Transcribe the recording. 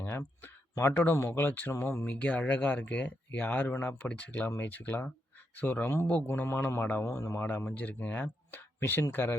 மாட்டோட முகலட்சணமும் மிக அழகாக இருக்குது. யார் வேணால் படிச்சுக்கலாம், மேய்ச்சிக்கலாம். ஸோ ரொம்ப குணமான மாடாகவும் இந்த மாடு அமைஞ்சிருக்குங்க. மிஷின் கறவை.